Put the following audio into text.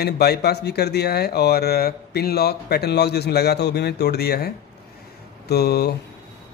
मैंने बाईपास भी कर दिया है और pin lock, pattern lock जो इसमें लगा था वो भी मैंने तोड़ दिया है। तो।